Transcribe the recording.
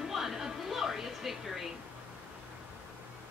Won a glorious victory.